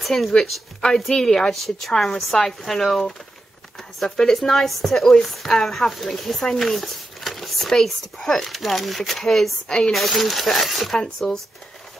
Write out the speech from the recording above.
Tins which ideally I should try and recycle or stuff, but it's nice to always have them in case I need space to put them, because you know, if I need to put extra pencils.